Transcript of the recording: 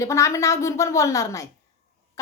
पण आम्ही नाव घेऊन पण बोलणार नाही.